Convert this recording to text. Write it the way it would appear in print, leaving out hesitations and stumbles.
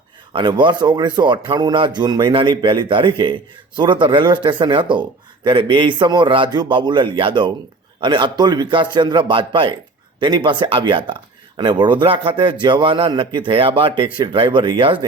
અને વર્ષ 1998ના જૂન મહિનાની પહેલી તારીખે સુરત રેલવે સ્ટેશને હતો, ત્યારે બે ઈસમો રાજુ બાબુલાલ યાદવ અને અતુલ વિકાસચંદ્ર બાજપાઈ તેની પાસે આવ્યા હતા અને વડોદરા ખાતે જવાના નક્કી થયા બાદ ટેક્સી ડ્રાઈવર રિયાઝને.